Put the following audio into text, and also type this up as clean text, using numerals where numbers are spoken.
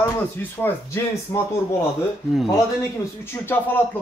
100% James motor bo'ladi. Холодильник imiz 3 yil kafolatli.